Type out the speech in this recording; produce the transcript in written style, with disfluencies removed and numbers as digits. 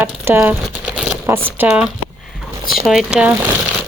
4টা, 5টা, 6টা।